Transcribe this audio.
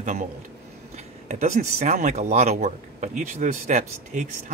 The mold. It doesn't sound like a lot of work, but each of those steps takes time.